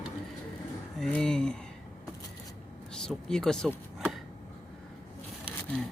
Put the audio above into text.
นี่ สุกยิ่งกว่าสุก